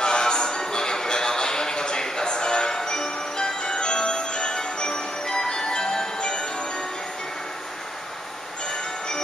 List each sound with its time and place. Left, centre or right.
0.0 s music: left